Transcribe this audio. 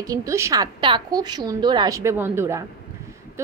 কিন্তু স্বাদটা খুব সুন্দর আসবে বন্ধুরা। তো।